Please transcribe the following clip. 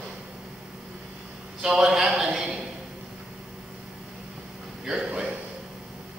So what happened in Haiti? The earthquake.